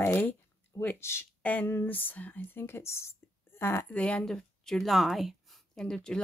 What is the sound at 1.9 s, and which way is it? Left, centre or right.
Speech, left.